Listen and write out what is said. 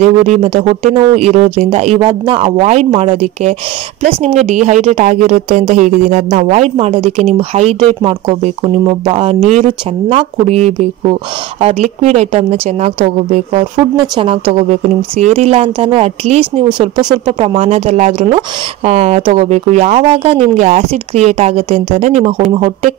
ಉರಿ ಮತ್ತು ಹೊಟ್ಟೆ ನೋವು ಇರೋದ್ರಿಂದ ಇವದನ್ನ ಅವಾಯ್ಡ್ ಮಾಡೋದಕ್ಕೆ, ಪ್ಲಸ್ ನಿಮಗೆ ಡಿಹೈಡ್ರೇಟ್ ಆಗಿರುತ್ತೆ ಅಂತ ಹೇಳಿದ್ದೀನಿ, ಅದನ್ನ ಅವಾಯ್ಡ್ ಮಾಡೋದಕ್ಕೆ ನಿಮ್ಮ ಹೈಡ್ರೇಟ್ ಮಾಡ್ಕೋಬೇಕು. ನಿಮ್ಮ ನೀರು ಚೆನ್ನಾಗಿ ಕುಡಿಯಬೇಕು, ಅವ್ರ ಲಿಕ್ವಿಡ್ ಐಟಮ್ನ ಚೆನ್ನಾಗಿ ತೊಗೋಬೇಕು, ಅವ್ರ ಫುಡ್ನ ಚೆನ್ನಾಗಿ ತೊಗೋಬೇಕು. ನಿಮ್ಗೆ ಸೇರಿಲ್ಲ ಅಂತಲೂ ಅಟ್ಲೀಸ್ಟ್ ನೀವು ಸ್ವಲ್ಪ ಸ್ವಲ್ಪ ಪ್ರಮಾಣದಲ್ಲಾದ್ರೂ ತೊಗೋಬೇಕು. ಯಾವಾಗ ನಿಮಗೆ ಆ್ಯಸಿಡ್ ಕ್ರಿಯೇಟ್ ಆಗುತ್ತೆ ಅಂತಂದರೆ ನಿಮ್ಮ ಹೊಟ್ಟೆ.